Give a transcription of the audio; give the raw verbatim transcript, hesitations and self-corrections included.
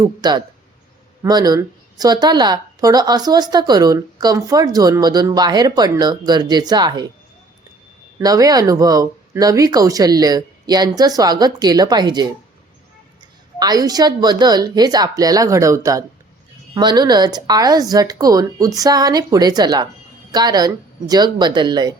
हुकतात. म्हणून स्वतःला थोडं अस्वस्थ करून कम्फर्ट झोनमधून बाहेर पडणं गरजेचं आहे. नवे अनुभव, नवी कौशल्य यांचं स्वागत केलं पाहिजे. आयुष्यात बदल हेच आपल्याला घडवतात. म्हणूनच आळस झटकून उत्साहाने पुढे चला, कारण जग बदललंय.